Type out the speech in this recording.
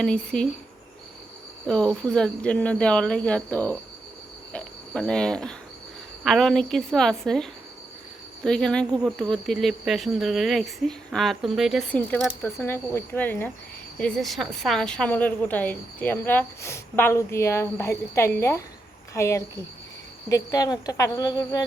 নিছি তো পূজার জন্য দেওয়ার লেগা। তো মানে আরও অনেক কিছু আছে। তো এখানে গোবর টোবর দিয়ে লেপে সুন্দর করে রাখছি। আর তোমরা এটা চিনতে পারতেছো না, করতে পারি না, এটা হচ্ছে শামলের গোটা। এটি আমরা বালু দিয়া টাইলা খাই আর কি। দেখতে অনেকটা কাঁঠালের গোটা।